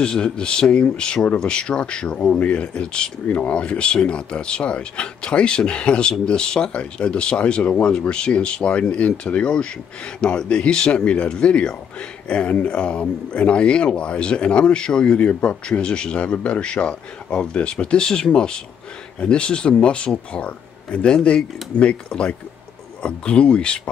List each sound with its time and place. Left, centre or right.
0.0 s speech: centre